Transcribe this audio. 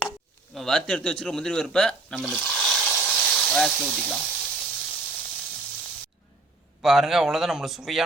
நம்ம வறுத்து எடுத்து வச்சுருக்க முந்திரி பருப்பை நம்ம இந்த பாயசத்தில் ஊற்றிக்கலாம். பாருங்கள், அவ்வளோதான் நம்மளோட சுவையான.